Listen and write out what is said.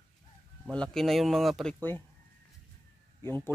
Malaki na yung mga parikoy. Yung